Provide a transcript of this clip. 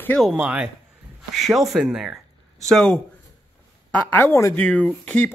kill my shelf in there. So I want to keep